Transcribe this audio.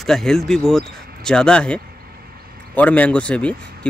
इसका हेल्थ भी बहुत ज़्यादा है और मैंगो से भी।